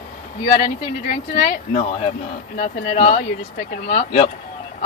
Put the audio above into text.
You got anything to drink tonight? No, I have not. Nothing at all? You're just picking them up? Yep.